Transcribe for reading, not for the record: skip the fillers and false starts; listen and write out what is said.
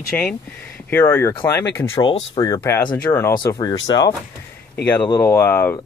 Chain. Here are your climate controls for your passenger and also for yourself. You got a little